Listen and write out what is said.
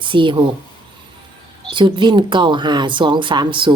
46 ชุดวิน 95230